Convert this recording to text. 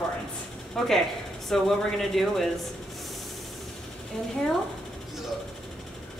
Okay, so what we're gonna do is inhale.